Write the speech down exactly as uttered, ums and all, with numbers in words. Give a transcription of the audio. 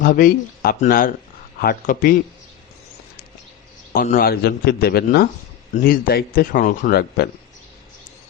ভাবেই আপনার hard copy অন্য আরেকজনকে দেবেন না, নিজ দায়িত্বে সংরক্ষণ রাখবেন।